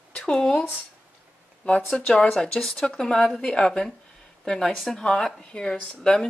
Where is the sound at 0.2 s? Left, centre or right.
Centre.